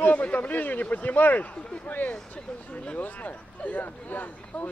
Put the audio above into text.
Мы там линию не поднимаешь? Серьезно?